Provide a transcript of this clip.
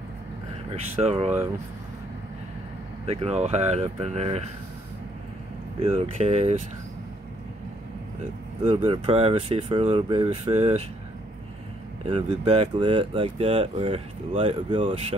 There's several of them. They can all hide up in there. Be little caves. A little bit of privacy for a little baby fish. And it'll be backlit like that where the light will be able to shine.